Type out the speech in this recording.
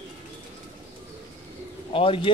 और ये।